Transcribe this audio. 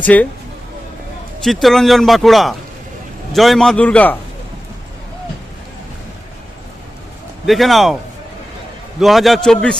আছে চিত্তরঞ্জন বাঁকুড়া, জয় মা দুর্গা। দেখে নাও 2024।